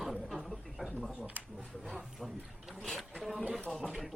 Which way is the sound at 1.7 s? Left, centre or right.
Centre.